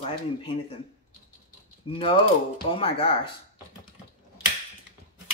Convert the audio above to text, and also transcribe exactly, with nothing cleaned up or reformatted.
I haven't even painted them. No. Oh my gosh.